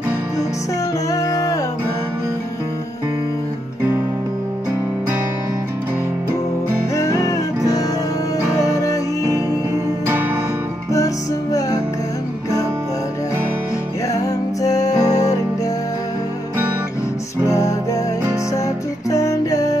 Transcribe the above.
untuk selamanya. Bunga terakhir ku persembahkan kepada yang terindah, sebagai satu tanda.